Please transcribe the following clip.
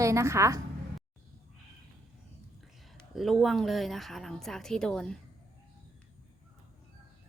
เลยนะคะ ร่วงเลยนะคะ หลังจากที่โดน